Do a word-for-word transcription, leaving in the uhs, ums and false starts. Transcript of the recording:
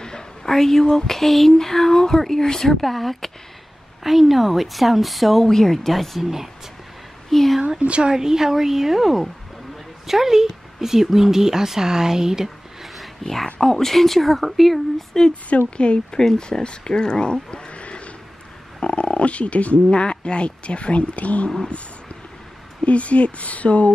Are you okay now? Her ears are back. I know, it sounds so weird, doesn't it? Yeah, and Charlie, how are you? Charlie, is it windy outside? Yeah. Oh, Ginger, her ears. It's okay, princess girl. Oh, she does not like different things. Is it so